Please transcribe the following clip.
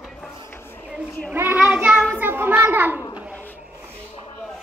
मैं हैजा हूँ, सबको मार डालूंगी।